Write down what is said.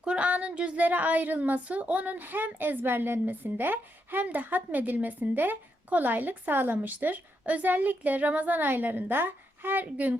Kur'an'ın cüzlere ayrılması onun hem ezberlenmesinde hem de hatmedilmesinde kolaylık sağlamıştır. Özellikle Ramazan aylarında her gün